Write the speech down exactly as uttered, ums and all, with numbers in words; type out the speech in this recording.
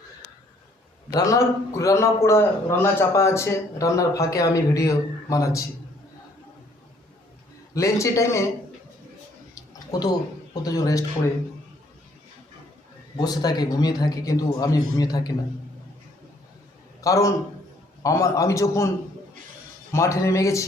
রান্নার রান্না করা, রান্না চাপা আছে, রান্নার ফাঁকে আমি ভিডিও বানাচ্ছি। লেঞ্চের টাইমে কত কতজন রেস্ট করে বসে থাকে, ঘুমিয়ে থাকে, কিন্তু আমি ঘুমিয়ে থাকি না। কারণ আমার আমি যখন মাঠে নেমে গেছি।